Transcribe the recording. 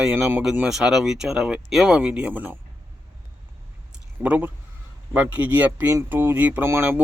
એના મગજમાં સારા વિચાર આવે એવા વિડીયો બનાવો, બરોબર? બાકી જે આ પિન્ટુ જે પ્રમાણે.